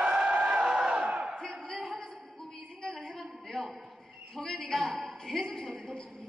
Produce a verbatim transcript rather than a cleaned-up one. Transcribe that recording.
제가 무대를 하면서 곰곰이 생각을 해봤는데요. 정연이가 계속 저한테 너 봤니?